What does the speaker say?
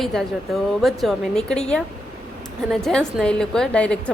જાજો. તો બચ્ચો અમે નીકળી ગયા અને જેન્ટ્સને એ લોકોએ ડાયરેક્ટ.